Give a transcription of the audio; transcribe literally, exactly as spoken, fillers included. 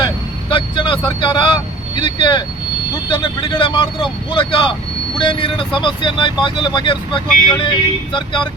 ತಕ್ಷಣ ಸರ್ಕಾರ ಇದಕ್ಕೆ ದುಡ್ಡನ್ನು ಬಿಡುಗಡೆ ಮಾಡೋದ್ರ ಮೂಲಕ ಕುಡಿಯ ನೀರಿನ ಸಮಸ್ಯೆಯನ್ನ ಈ ಭಾಗದಲ್ಲಿ ಬಗೆಹರಿಸಬೇಕು ಅಂತೇಳಿ ಸರ್ಕಾರಕ್ಕೆ.